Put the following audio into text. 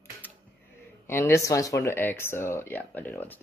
And this one's for the egg, so yeah, I don't know what to do.